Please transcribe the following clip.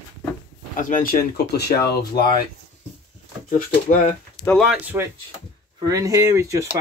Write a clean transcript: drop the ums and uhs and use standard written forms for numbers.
As mentioned, a couple of shelves, light just up there. The light switch for in here is just